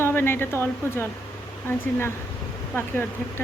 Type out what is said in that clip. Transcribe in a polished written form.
হবে না, এটা তো অল্প জল। আনছি না, বাকি অর্ধেকটা।